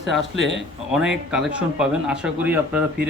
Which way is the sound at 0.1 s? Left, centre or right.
Centre.